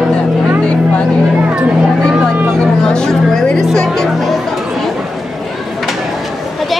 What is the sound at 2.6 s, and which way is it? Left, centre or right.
Vehicle, centre.